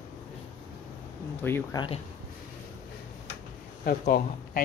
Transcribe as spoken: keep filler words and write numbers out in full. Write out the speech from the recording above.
Tối ưu khá đi. Còn.